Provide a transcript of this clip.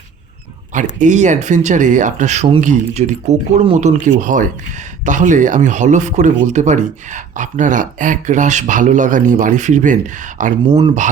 আর এই অ্যাডভেঞ্চারে আপনার সঙ্গী যদি কোকোর মতন কেউ হয়, তাহলে আমি হলফ করে বলতে পারি আপনারা এক রাশ ভালো লাগা নিয়ে বাড়ি ফিরবেন আর মন।